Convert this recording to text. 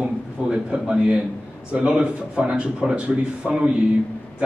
before they put money in. So a lot of financial products really funnel you